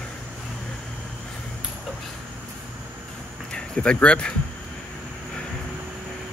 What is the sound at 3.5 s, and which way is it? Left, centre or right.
Speech, centre.